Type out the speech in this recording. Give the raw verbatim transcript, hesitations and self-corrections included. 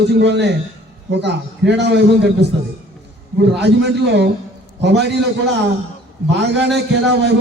Coaching వల్లనే ఒక క్రీడా వైభవం కనిపిస్తుంది. ఇప్పుడు రాజమండ్రిలో కబడ్డీలో కూడా బాగానే క్రీడా వైభవం.